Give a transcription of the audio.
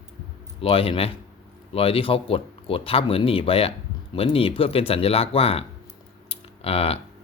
รอยเห็นไหม รอยที่เขากดทับเหมือนหนีบไว้อะเหมือนหนีบเพื่อเป็นสัญลักษณ์ว่า